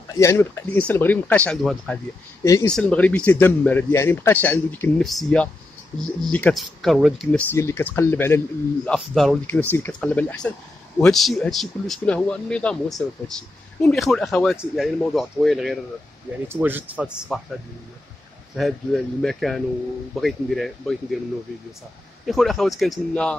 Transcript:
يعني الإنسان المغربي ما بقاش عنده هذه القضية، يعني الإنسان المغربي تدمر، يعني ما بقاش عنده ديك النفسية اللي كتفكر، ولا ديك النفسية اللي كتقلب على الأفضل، ولا ديك النفسية اللي كتقلب على الأحسن. وهذا الشيء كله شكون هو؟ النظام هو السبب في هذا الشيء. المهم الاخوة والأخوات، يعني الموضوع طويل، غير يعني تواجدت في هذا الصباح في هذا المكان وبغيت ندير منه فيديو صراحة. الاخوة والأخوات، كنتمنى.